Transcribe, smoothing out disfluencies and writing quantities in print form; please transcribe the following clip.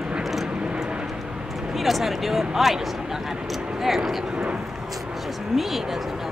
He knows how to do it. I just don't know how to do it. There we go. It's just me doesn't know.